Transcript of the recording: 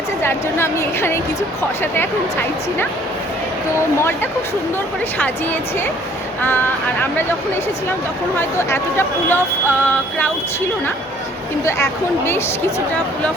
যার জন্য আমি এখানে কিছু খসাতে এখন চাইছি না। তো মলটা খুব সুন্দর করে সাজিয়েছে। আর আমরা যখন এসেছিলাম তখন হয়তো এতটা full of crowd ছিল না, কিন্তু এখন বেশ কিছুটা ফুল অফ।